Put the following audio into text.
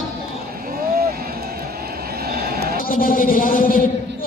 Number के खिलाड़ी।